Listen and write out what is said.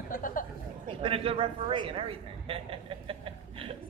He's been a good referee and everything.